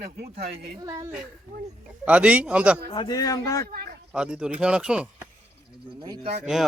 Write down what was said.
શું થાય છે? આદિ આમ તા. આદિ તો રિહાણક શું? હે?